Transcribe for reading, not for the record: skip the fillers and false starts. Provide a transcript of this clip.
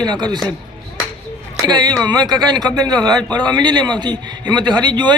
ના કર્યું સાહેબ. એ મને કાકાને ખબર નથી, રાત પડવા માંડી ને એમાંથી હરી ગયું હોય.